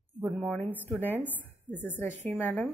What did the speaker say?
Good morning students, this is Rashmi madam.